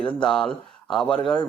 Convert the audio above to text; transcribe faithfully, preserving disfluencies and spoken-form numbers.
இருந்தால் அவர்கள்.